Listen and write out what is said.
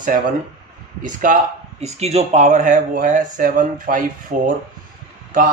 7। इसकी जो पावर है वो है 754 का।